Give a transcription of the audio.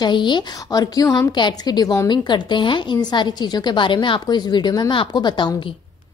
चाहिए और क्यों हम कैट्स की डिवॉर्मिंग करते हैं, इन सारी चीज़ों के बारे में आपको इस वीडियो में मैं आपको बताऊंगी।